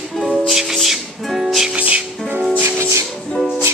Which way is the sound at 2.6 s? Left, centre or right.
Right.